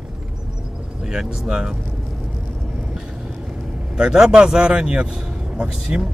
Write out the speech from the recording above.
Я не знаю. Тогда базара нет. Максим.